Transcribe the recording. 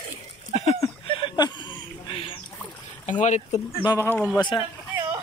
Ang wallet ko, baka mabasa.